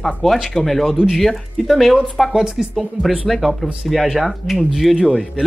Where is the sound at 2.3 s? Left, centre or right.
Centre.